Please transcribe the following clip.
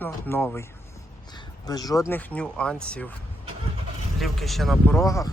Новий. Без жодних нюансів. Плівки ще на порогах.